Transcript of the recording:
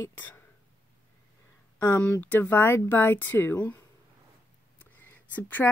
Divide by 2. Subtract.